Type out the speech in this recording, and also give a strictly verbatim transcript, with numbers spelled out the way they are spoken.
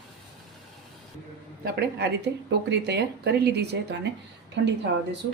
તો આપણે આ રીતે ટોકરી તૈયાર કરી લીધી છે, તો આને ઠંડી થવા દેશું.